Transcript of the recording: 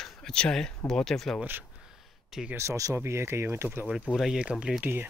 अच्छा है, बहुत है फ्लावर, ठीक है, 100-100 भी है, कईयों में तो फ्लावर पूरा ही है, कंप्लीट ही है।